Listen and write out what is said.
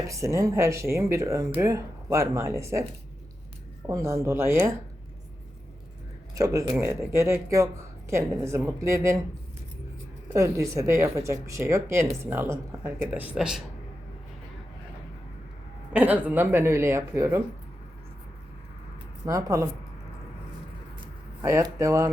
Hepsinin, her şeyin bir ömrü var maalesef. Ondan dolayı çok üzülmeye de gerek yok. Kendinizi mutlu edin. Öldüyse de yapacak bir şey yok. Yenisini alın arkadaşlar. En azından ben öyle yapıyorum. Ne yapalım? Hayat devam.